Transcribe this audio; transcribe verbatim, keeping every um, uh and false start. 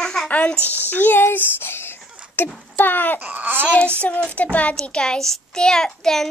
And here's the bad, here's some of the baddie guys. There, then.